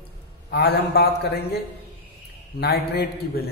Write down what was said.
आज हम बात करेंगे नाइट्रेट की।